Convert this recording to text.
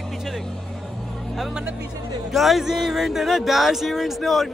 पीछे देख, अबे मन्नत पीछे नहीं देखा। गाइस ये इवेंट है ना डैश इवेंट्स ने।